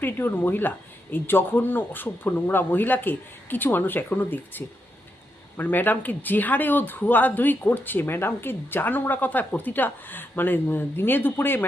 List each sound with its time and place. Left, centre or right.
0.0 s speech: left